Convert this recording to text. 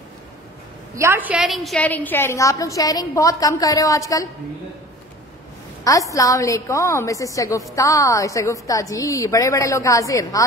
यार sharing sharing sharing, आप लोग शेयरिंग बहुत कम कर रहे हो आजकल। अस्सलाम वालेकुम मिसेस शगुफ्ता, शगुफ्ता जी, बड़े बड़े लोग हाजिर।